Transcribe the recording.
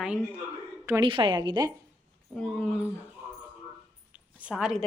9:25 ಆಗಿದೆ. ಸಾರಿದೆ.